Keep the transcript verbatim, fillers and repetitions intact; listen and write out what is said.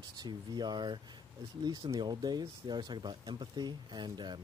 To V R, at least in the old days, they always talk about empathy and um,